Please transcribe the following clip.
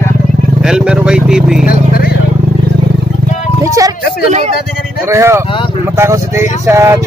Elmer YTV. May church ko na yun. Pareho, matakaw sa.